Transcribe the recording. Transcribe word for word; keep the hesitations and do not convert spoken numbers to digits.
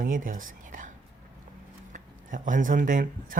되었습니다. 자, 완성된.